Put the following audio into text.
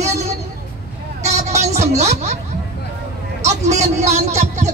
មានការបាញ់សម្លាប់អត់មានបានចាប់ឃាត។